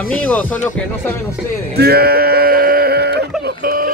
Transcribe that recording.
Amigos, solo que no saben ustedes. ¡Tiempo!